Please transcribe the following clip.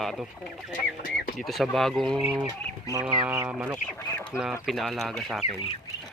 Dito sa bagong mga manok na pinaalaga sa akin.